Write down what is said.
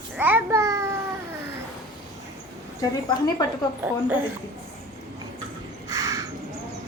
Cherry పహని పట్టుకో, phone పడింది.